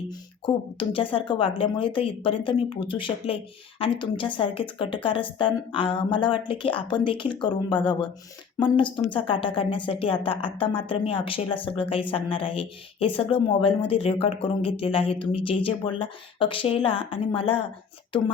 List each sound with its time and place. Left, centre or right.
0.1 s speech: left